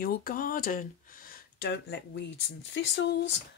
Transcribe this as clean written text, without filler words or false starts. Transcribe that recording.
Your garden. Don't let weeds and thistles